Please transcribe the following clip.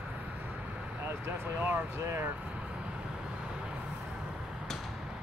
That was definitely arms there.